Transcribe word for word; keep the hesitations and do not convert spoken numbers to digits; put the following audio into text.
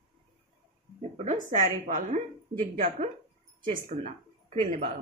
ఇప్పుడు శారీ ఫాల్ను జిగ్జాగ్ చేసుకుందాం క్రింది భాగం.